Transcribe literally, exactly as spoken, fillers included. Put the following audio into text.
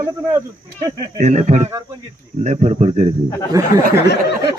ते लय फड लय फडफड करीत होते.